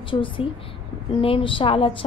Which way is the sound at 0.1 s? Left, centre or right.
Left.